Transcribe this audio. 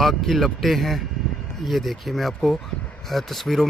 आग की लपटें हैं। ये देखिए, मैं आपको तस्वीरों।